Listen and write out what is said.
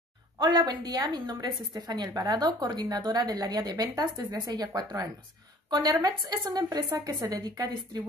Hola, buen día. Mi nombre es Estefania Alvarado, coordinadora del área de ventas desde hace ya 4 años. Conermex es una empresa que se dedica a distribuir